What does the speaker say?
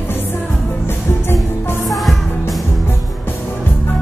Visão do tempo passar.